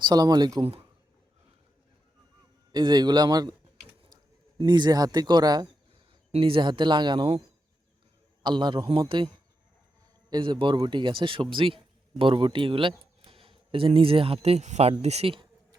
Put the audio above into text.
সালাম আলাইকুম। এই যে এগুলো আমার নিজে হাতে করা, নিজে হাতে লাগানো, আল্লাহর রহমতে। এই যে বরবটি গাছের সবজি, বরবটি এগুলা এই যে নিজে হাতে ফাট দিছি।